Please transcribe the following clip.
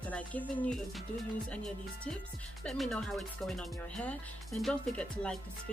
That I've given you. If you do use any of these tips, let me know how it's going on your hair, and don't forget to like this video.